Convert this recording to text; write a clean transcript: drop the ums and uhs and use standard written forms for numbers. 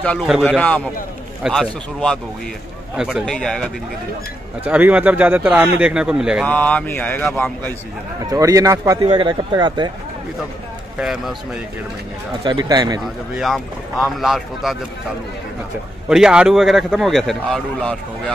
चालू हो गया ना आम, आज से शुरुआत हो गई है, बढ़ते ही जाएगा दिन के दिन। अच्छा, अभी मतलब ज्यादातर आम ही देखने को मिलेगा? हाँ, आम ही आएगा, अब आम का ही सीजन है। अच्छा, और ये नाशपाती वगैरह कब तक आते हैं? अभी तो टाइम है उसमें 1-1.5 महीने का। अच्छा, अभी टाइम है जी। जब ये आम लास्ट होता है जब चालू होती है। अच्छा, और ये आड़ू वगैरह खत्म हो गया सर? आड़ू लास्ट हो गया।